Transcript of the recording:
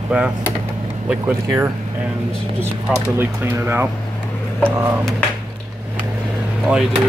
Bath liquid here and just properly clean it out. All you do